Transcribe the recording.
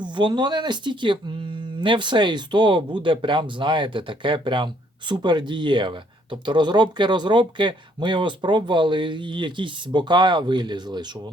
Воно не настільки, не все із того буде прям, знаєте, таке прям супердієве. Тобто розробки, розробки, ми його спробували, і якісь бока вилізли, що воно.